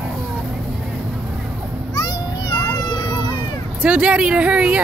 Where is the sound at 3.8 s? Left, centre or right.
Right.